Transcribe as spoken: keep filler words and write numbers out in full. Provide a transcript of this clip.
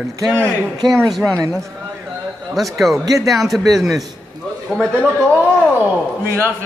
Camera's, camera's running. Let's, let's go. Get down to business. Comételo todo. Mira.